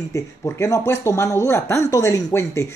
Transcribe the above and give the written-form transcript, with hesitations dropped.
¿Por qué no ha puesto mano dura a tanto delincuente?